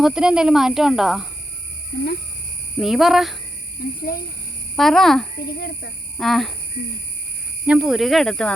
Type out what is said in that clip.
മുഖത്തിന് എന്തെങ്കിലും മാറ്റമുണ്ടോ? നീ പറ. പറ. ആ, ഞാൻ പുരുക എടുത്ത്.